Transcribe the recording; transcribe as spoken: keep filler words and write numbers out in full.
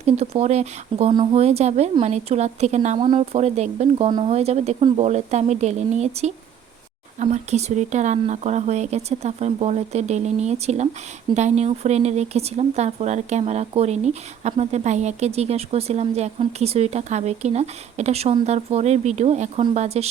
কিন্তু পরে ঘন হয়ে যাবে, মানে চুলার থেকে নামানোর পরে দেখবেন ঘন হয়ে যাবে। দেখুন বলেতে আমি ঢেলে নিয়েছি। আমার খিচুড়িটা রান্না করা হয়ে গেছে। তারপরে বলেতে ঢেলে নিয়েছিলাম, ডাইনিং উপরে এনে রেখেছিলাম, তারপর আর ক্যামেরা করিনি। আপনাদের ভাইয়াকে জিজ্ঞাসা করছিলাম যে এখন খিচুড়িটা খাবে কি না। এটা সন্ধ্যার পরের ভিডিও, এখন বাজে।